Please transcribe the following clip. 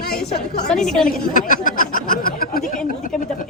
Sabi ko, Sana hindi ka na nag-invite. Hindi kami dapat.